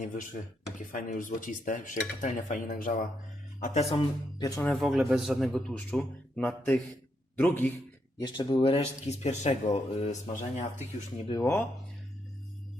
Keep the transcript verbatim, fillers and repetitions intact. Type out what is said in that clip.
Wyszły, takie fajne już złociste, już się patelnia fajnie nagrzała. A te są pieczone w ogóle bez żadnego tłuszczu. Na tych drugich jeszcze były resztki z pierwszego y, smażenia, a w tych już nie było.